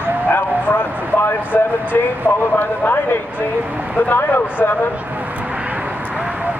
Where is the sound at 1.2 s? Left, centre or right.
Left.